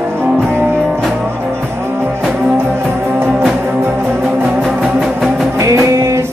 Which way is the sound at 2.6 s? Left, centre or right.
Right.